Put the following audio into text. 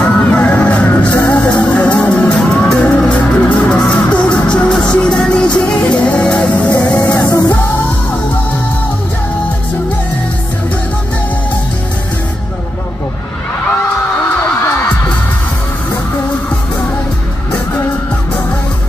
또 걱정 없이 달리지.